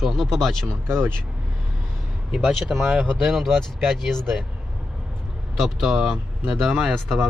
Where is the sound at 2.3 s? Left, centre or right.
Centre.